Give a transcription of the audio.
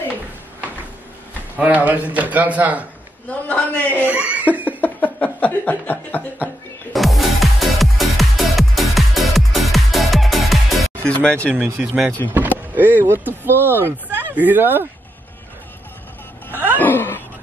Ahora, a ver si te alcanza. No mames. She's matching me, she's matching. Hey, what the fuck? Mira.